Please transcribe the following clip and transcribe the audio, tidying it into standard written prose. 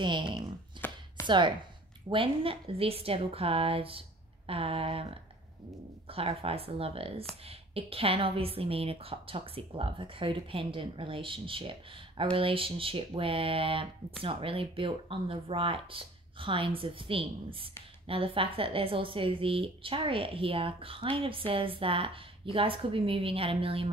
So when this Devil card clarifies the Lovers, it can obviously mean a toxic love, a codependent relationship, a relationship where it's not really built on the right kinds of things. Now, the fact that there's also the Chariot here kind of says that you guys could be moving at a million